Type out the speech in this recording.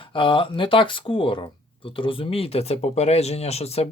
Не так скоро. Тут, розумієте, це попередження, що це.